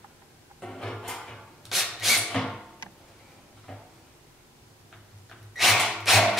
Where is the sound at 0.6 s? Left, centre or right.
Centre.